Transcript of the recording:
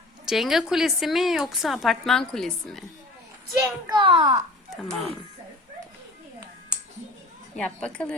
Cenga kulesi mi yoksa apartman kulesi mi? Jenga. Tamam. Yap bakalım.